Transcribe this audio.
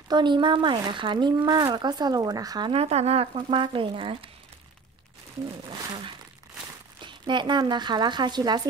ตัวนี้มาใหม่นะคะ นิ่มมากแล้วก็ slow นะคะ หน้าตาน่ารักมากๆเลยนะ นี่นะคะ แนะนำนะคะ ราคาชิ้นละ